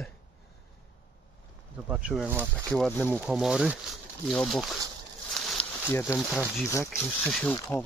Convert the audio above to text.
Zobaczyłem, ma takie ładne muchomory i obok jeden prawdziwek jeszcze się uchował.